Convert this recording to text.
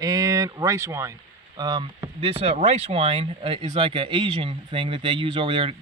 And rice wine. This rice wine is like an Asian thing that they use over there.